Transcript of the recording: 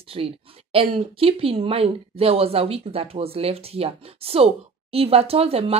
Trade. And keep in mind, there was a week that was left here. So if at all the